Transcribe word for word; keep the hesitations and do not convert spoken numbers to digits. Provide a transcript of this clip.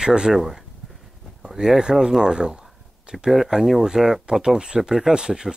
Еще живы. Я их размножил. Теперь они уже потом все прекрасно чувствуют.